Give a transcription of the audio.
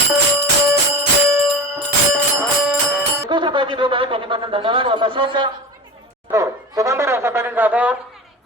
21 रुपयाची भेट आहे, भेटीबद्दल धन्यवाद. व तसेच दिगंबर रावसाहेब पाटील जाधव.